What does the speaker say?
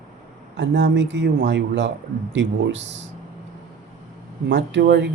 അനാമികയുമായുള്ള divorce. മറ്റു വഴികൾ.